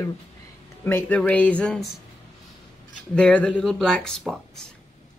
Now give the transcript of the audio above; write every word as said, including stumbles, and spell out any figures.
Make the raisins. They're the little black spots.